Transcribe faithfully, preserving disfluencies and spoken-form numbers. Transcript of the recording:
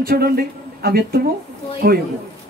చూడండి, అవి ఎత్తువు కోయవు.